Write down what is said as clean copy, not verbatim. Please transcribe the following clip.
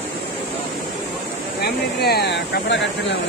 Family ಇದ್ರೆ ಕಪಡ ಕಟ್ತಿಲ್ಲ.